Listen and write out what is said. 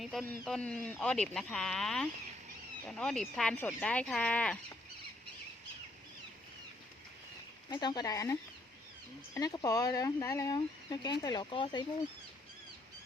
นี่ต้นอ้อดิบนะคะ ต้นอ้อดิบทานสดได้ค่ะ ไม่ต้องก็ได้อันนั้น อันนั้นก็พอแล้วได้แล้วแล้วแกงใส่หลอก็ใส่หมู